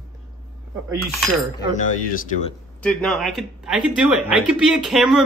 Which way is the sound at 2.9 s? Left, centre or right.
Centre.